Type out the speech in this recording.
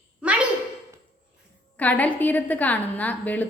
മണി. കടൽ തീരത്ത് കാണുന്ന വെളു.